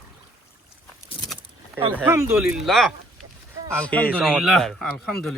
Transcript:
আলহামদুলিল্লাহ, আলহামদুলিল্লাহ, আলহামদুলিল্লাহ।